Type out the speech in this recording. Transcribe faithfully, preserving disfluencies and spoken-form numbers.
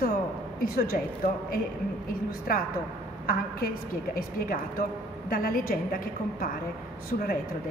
Il soggetto è illustrato anche spiega- e spiegato dalla leggenda che compare sul retro.